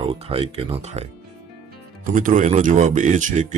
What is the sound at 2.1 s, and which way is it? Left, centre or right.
Speech, centre.